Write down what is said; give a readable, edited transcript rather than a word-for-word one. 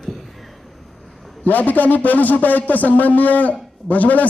या ठिकाणी पोलीस उपायुक्त सन्माननीय भजवले.